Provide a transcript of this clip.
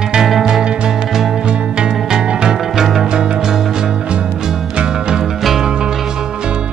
(no speech)